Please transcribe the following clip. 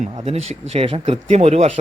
അതിന് ശേഷം കൃത്യം ഒരു വർഷം.